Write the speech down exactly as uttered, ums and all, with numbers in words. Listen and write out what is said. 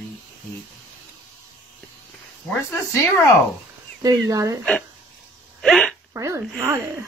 Eight. Where's the zero? There you got it. Ryland's got it.